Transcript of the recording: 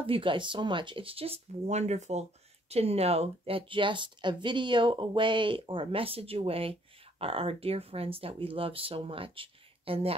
Love you guys so much. It's just wonderful to know that just a video away or a message away are our dear friends that we love so much, and that